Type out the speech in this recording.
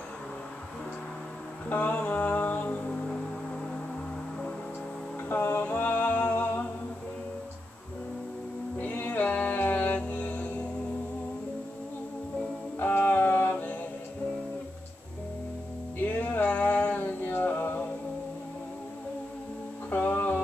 Come on, come on, you and his army, you and your crow.